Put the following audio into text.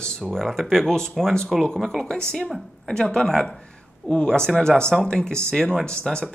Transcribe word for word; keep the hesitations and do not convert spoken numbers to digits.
Pessoa. Ela até pegou os cones, colocou, mas colocou em cima. Não adiantou nada. O, a sinalização tem que ser numa distância.